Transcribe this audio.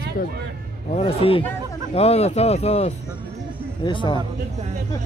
Ahora sí, todos, todos, todos. Eso.